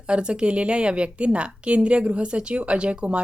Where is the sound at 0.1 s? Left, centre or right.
Centre.